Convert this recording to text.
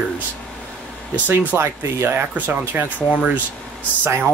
It seems like the Acrosound Transformers sound